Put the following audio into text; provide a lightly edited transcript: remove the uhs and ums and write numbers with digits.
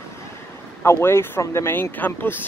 Away from the main campus.